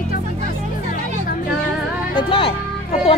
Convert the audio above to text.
Tua.